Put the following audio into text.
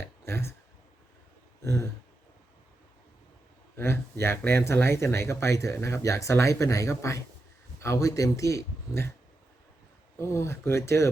นะ นะอยากแลนสไลด์ที่ไหนก็ไปเถอะนะครับ อยากสไลด์ไปไหนก็ไป เอาให้เต็มที่นะ โอ้เพอเจอ